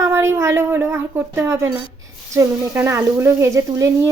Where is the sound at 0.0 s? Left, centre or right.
Right.